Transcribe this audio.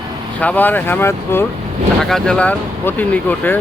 সাভার হেমায়েতপুর ঢাকা জেলার অতি নিকটে।